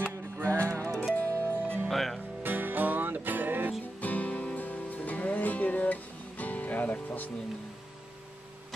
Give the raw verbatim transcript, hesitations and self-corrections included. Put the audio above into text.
To the ground. Oh ja. On the page. To make it up. Ja, dat past niet in.